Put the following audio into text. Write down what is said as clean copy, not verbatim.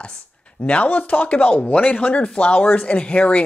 Now let's talk about 1-800-Flowers and Harry.